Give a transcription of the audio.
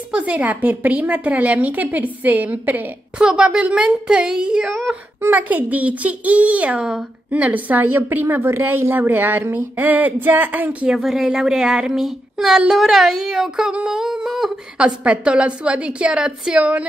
Sposerà per prima tra le amiche per sempre? Probabilmente io. Ma che dici? Io? Non lo so, io prima vorrei laurearmi. Già, anch'io vorrei laurearmi. Allora io con Mumu aspetto la sua dichiarazione.